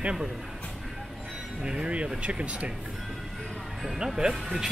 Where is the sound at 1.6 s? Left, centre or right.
Right.